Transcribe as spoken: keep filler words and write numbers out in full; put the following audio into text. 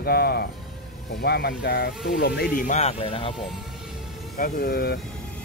ก็ ผมว่ามันจะสู้ลมได้ดีมากเลยนะครับผม ก็คือ